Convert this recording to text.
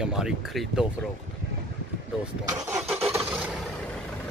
हमारी खरीदो फरोख्त दोस्तों।